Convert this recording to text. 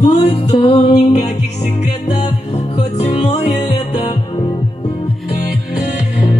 Твой дом, никаких секретов, хоть и море лето.